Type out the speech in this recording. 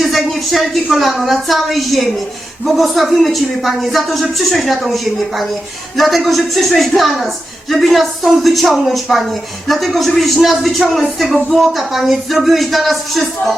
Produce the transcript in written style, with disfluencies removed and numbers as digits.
Zegnie wszelkie kolano na całej ziemi. Błogosławimy Ciebie, Panie, za to, że przyszłeś na tą ziemię, Panie. Dlatego, że przyszłeś dla nas, żebyś nas stąd wyciągnąć, Panie. Dlatego, żebyś nas wyciągnąć z tego błota, Panie. Zrobiłeś dla nas wszystko.